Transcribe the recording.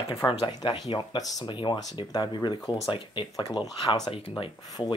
Confirms that that's something he wants to do. But that would be really cool. It's like a little house that you can like fully